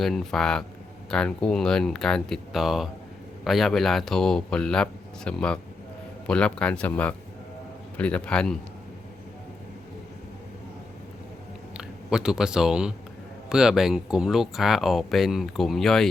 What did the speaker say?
งินฝาก การกู้เงิน การติดต่อ ระยะเวลาโทร ผลลัพธ์การสมัคร ผลิตภัณฑ์ วัตถุประสงค์ เพื่อแบ่งกลุ่มลูกค้าออกเป็นกลุ่มย่อย